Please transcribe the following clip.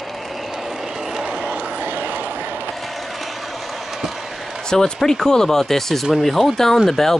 So what's pretty cool about this is when we hold down the bell